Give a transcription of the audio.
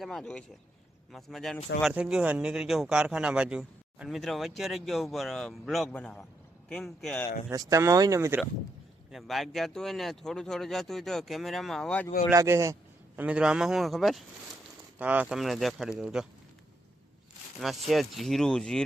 એમાં જ હોય છે. મસ્ત મજાનું સવાર થઈ ગયું છે અને નીકળી ગયો હું કારખાના બાજુ. અને મિત્રો, વચ્ચે રહી ગયો ઉપર બ્લોગ બનાવવા, કેમ કે રસ્તામાં હોય ને મિત્રો, એટલે બાઇક જતું હોય ને થોડું થોડું જતું હોય તો કેમેરામાં અવાજ બહુ લાગે છે. અને મિત્રો, આમાં શું ખબર? તો તમને દેખાડી દઉં. જો, આમાં છે જીરું, જીરું.